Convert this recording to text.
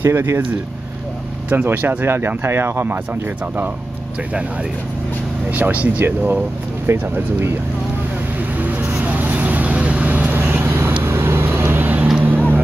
贴个贴纸，这样子我下次要量胎压的话，马上就会找到嘴在哪里了。小细节都非常的注意啊。